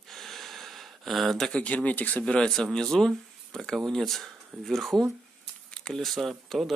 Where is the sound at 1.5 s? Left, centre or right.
Left.